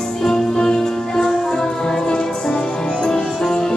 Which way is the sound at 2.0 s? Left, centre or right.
Left.